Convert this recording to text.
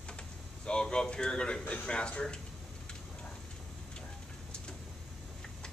So I'll go up here, go to make master.